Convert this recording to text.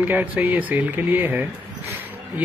Cats है, ये cell के लिए है। ये।